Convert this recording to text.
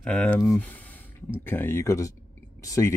Okay, you've got a CD.